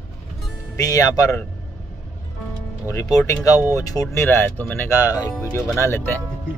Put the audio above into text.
भी यहाँ पर रिपोर्टिंग का वो छूट नहीं रहा है, तो मैंने कहा एक वीडियो बना लेते हैं।